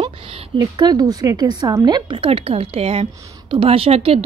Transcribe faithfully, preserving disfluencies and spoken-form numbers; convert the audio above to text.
लिखकर दूसरे के सामने प्रकट करते हैं। तो भाषा के।